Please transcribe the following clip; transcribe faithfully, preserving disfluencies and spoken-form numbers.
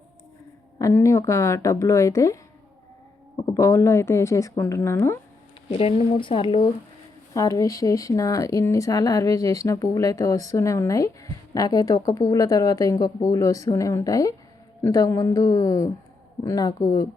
అన్నీ ఒక టబ్లో అయితే, ఒక బౌల్లో అయితే వేసేసుకుంటున్నాను. రెండు మూడు సార్లు హార్వెస్ట్ చేసిన, ఎన్నిసార్లు హార్వెస్ట్ చేసిన పువ్వులు అయితే వస్తూనే ఉన్నాయి. నాకైతే ఒక పువ్వుల తర్వాత ఇంకొక పువ్వులు వస్తూనే ఉంటాయి. ఇంతకుముందు నాకు.